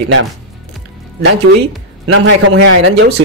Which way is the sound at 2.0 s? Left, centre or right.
Right.